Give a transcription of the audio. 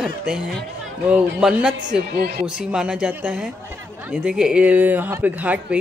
करते हैं, वो मन्नत से वो कोसी माना जाता है। ये देखिए, यहाँ पे घाट पे।